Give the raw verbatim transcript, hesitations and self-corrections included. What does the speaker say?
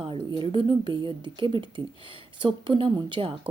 ಕಾಳು ಎರಡನ್ನೂ ಬೇಯೋದಕ್ಕೆ ಬಿಡ್ತೀನಿ. ಸೊಪ್ಪನ್ನ ಮುಂಚೆ ಹಾಕೋ.